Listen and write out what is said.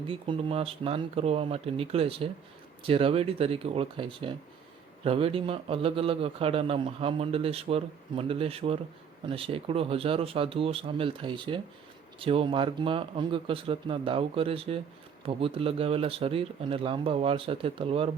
કુંડમાં સ્નાન કરવા માટે નીકળે છે, જે રવેડી તરીકે ઓળખાય છે. રવેડીમાં અલગ અલગ અખાડાના મહામંડલેશ્વર, મંડલેશ્વર અને સેંકડો હજારો સાધુઓ સામેલ થાય છે, જેઓ માર્ગમાં અંગ કસરતના દાવ કરે છે, ભભૂત લગાવેલા શરીર અને લાંબા વાળ સાથે તલવાર.